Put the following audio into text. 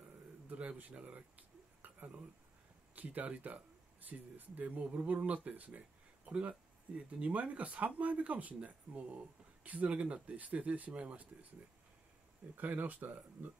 ドライブしながら聴いて歩いた CD です。で、もうボロボロになってですね、これが、2枚目か3枚目かもしれない。もう傷だらけになって捨ててしまいましてですね、買い直した。